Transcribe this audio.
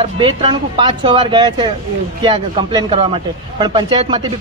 2, 3, 5, 6 વાર ગયા છે ત્યાં કમ્પ્લેન કરવા માટે, પણ પંચાયતમાંથી બી.